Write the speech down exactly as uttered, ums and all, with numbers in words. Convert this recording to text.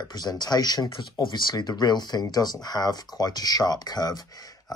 Representation, because obviously the real thing doesn't have quite a sharp curve.